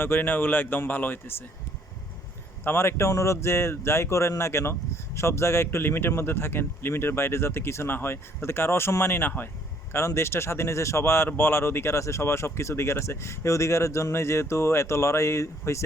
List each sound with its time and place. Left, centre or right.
0.0 s speech: left
2.6 s speech: left